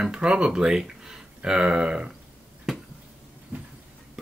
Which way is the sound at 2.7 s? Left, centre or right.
Centre.